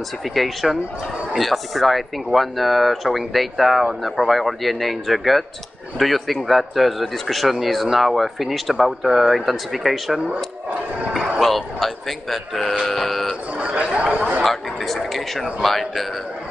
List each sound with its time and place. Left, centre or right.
0.3 s speech: centre
11.1 s a man's voice: centre
12.8 s a sound: centre
13.6 s speech: right
14.4 s speech: centre